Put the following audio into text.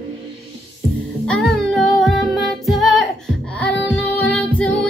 I don't know what I'm after. I don't know what I'm doing.